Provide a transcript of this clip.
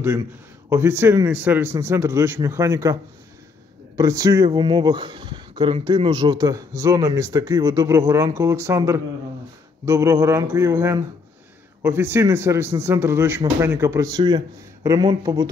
1. Офіційний сервісний центр Deutz Mechanica працює в умовах карантину, жовта зона міста Києва. Доброго ранку, Олександр. Доброго ранку, Євген. Офіційний сервісний центр Deutz Mechanica працює. Ремонт побутових.